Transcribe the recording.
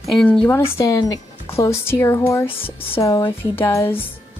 And you want to stand close to your horse, so if he does